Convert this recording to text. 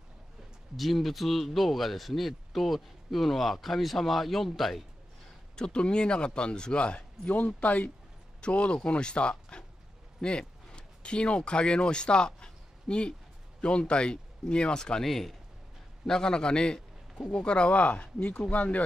人物動画ですね。というのは神様4体、ちょっと見えなかったんですが、4体ちょうどこの下ね、木の影の下に4体見えますかね。なかなかね、ここからは肉眼では。